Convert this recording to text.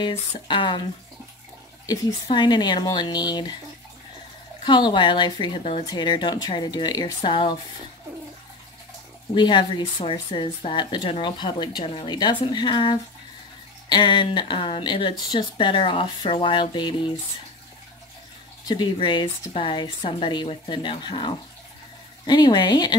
If you find an animal in need, call a wildlife rehabilitator. Don't try to do it yourself. We have resources that the general public generally doesn't have, and it's just better off for wild babies to be raised by somebody with the know-how. Anyway,